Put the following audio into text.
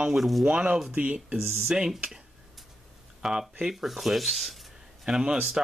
With one of the zinc paper clips, and I'm going to start.